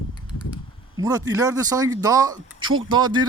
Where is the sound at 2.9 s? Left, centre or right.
Centre.